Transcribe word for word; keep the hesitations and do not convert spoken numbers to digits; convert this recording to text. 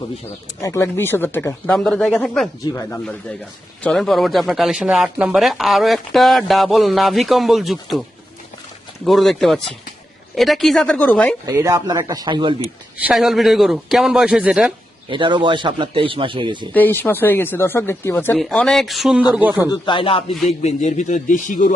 বিশ হাজার টাকা। এক লাখ বিশ হাজার টাকা। দাম দরের জায়গা থাকবে? জি ভাই, দাম দরের জায়গা আছে। চলেন পরবর্তী আপনার কালেকশনের আট নম্বরে আরো একটা ডাবল নাভি কম্বল যুক্ত গরু দেখতে পাচ্ছি। এটা কি জাতের গরু ভাই? এটা আপনার একটা শাহিওয়াল বিট। শাহিওয়াল বিটের গরু। কেমন বয়স হয়েছে এটার? এটারও বয়স আপনার তেইশ মাস হয়ে গেছে। তেইশ মাস হয়ে গেছে। দর্শক দেখতে পাচ্ছেন অনেক সুন্দর গঠন। আপনি শুধু তাই না, আপনি দেখবেন যে এর ভিতরে দেশি গরু।